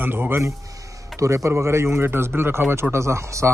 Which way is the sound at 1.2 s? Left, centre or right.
Right.